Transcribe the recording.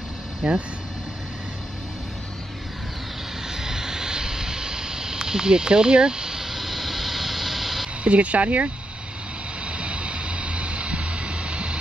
Yes. Did you get killed here? Did you get shot here?